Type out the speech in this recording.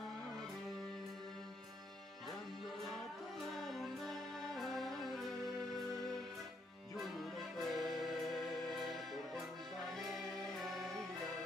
Dándola toda a bondade, Yurete por compañeira.